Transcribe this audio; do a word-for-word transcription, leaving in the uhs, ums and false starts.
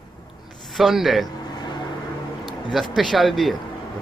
Sunday is a special day.